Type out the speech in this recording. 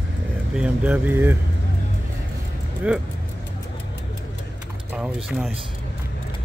Yeah, BMW. Yep. Always nice.